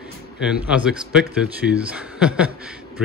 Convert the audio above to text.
And as expected, she's